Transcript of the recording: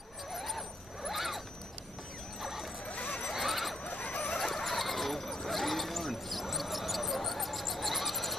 Oh, what are you doing?